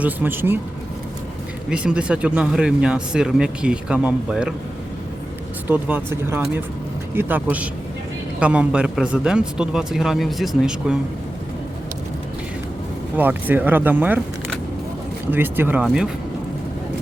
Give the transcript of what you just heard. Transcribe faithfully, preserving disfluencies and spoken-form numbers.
Дуже смачні. вісімдесят одна гривня сир м'який камамбер сто двадцять грамів. І також камамбер Президент сто двадцять грамів зі знижкою. В акції Радамер двісті грамів.